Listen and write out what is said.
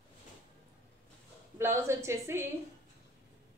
Blouse వచ్చేసి.